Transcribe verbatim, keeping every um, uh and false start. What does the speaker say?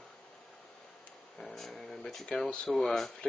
Uh, but you can also uh,